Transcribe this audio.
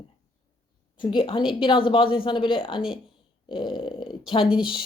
Çünkü hani biraz da bazı insanlar böyle hani kendini.